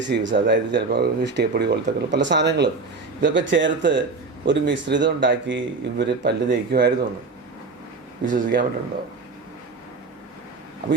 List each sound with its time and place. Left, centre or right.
0.0 s speech: right
8.2 s speech: right